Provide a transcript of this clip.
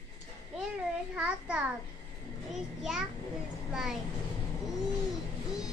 Yellow is hot dog. It's yak is mine. E. E.